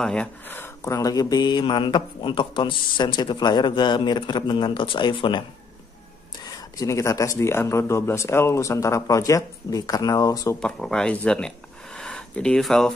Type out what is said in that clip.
Ya. Kurang lebih mantap untuk tone sensitif layar, juga mirip-mirip dengan touch iPhone ya. Di sini kita tes di Android 12L Nusantara Project di kernel Super Ryzen ya. Jadi file